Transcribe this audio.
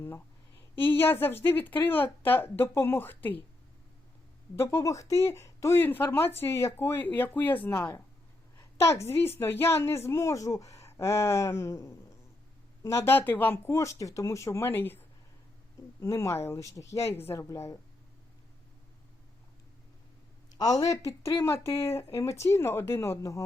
І я завжди відкрила та допомогти. Допомогти тою інформацією, яку я знаю. Так, звісно, я не зможу надати вам коштів, тому що в мене їх немає лишніх, я їх заробляю. Але підтримати емоційно один одного.